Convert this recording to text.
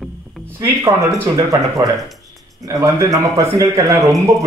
Sweet கார்னோட சுண்டல் பண்ண போறேன். வந்து நம்ம பசங்களுக்கெல்லாம் ரொம்ப